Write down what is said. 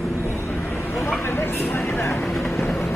我们还没喜欢的。